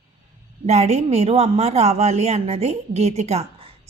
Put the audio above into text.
Daddy, మీరు అమ్మ రావాలి అన్నది గీతిక.